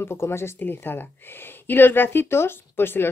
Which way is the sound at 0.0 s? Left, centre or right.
Left.